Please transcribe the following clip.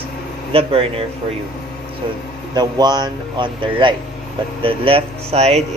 The burner for you. So the one on the right, but the left side